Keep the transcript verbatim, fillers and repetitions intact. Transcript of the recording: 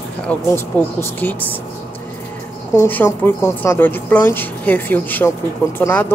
Alguns poucos kits com shampoo e condicionador de plante, refil de shampoo e condicionador.